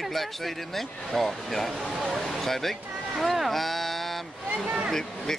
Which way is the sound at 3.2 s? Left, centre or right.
Centre.